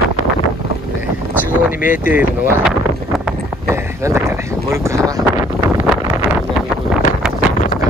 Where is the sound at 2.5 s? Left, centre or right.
Centre.